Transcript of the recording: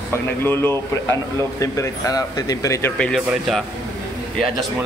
Pag naglo-low temperature failure pa rin siya, i-adjust mo.